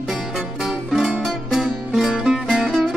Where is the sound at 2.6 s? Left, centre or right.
Centre.